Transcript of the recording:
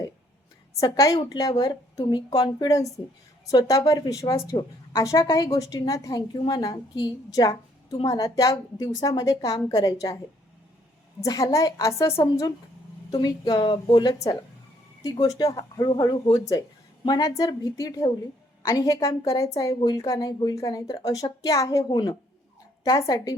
सकाळी उठल्यावर तुम्ही कॉन्फिडन्सनी, स्वतःवर विश्वास ठेवून अशा काही गोष्टींना thank you म्हणा की ज्या तुम्हाला त्या दिवसामध्ये काम करायच्या आहे. झालाय असं समजून तुम्ही बोलत चला, ती गोष्ट हळूहळू होत जाईल. मनात जर भीती ठेवली आणि हे काम करायचं आहे, होईल का नाही, होईल का नाही, तर अशक्य आहे होणं. त्यासाठी.